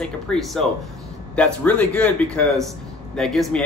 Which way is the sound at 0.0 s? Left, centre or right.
Centre.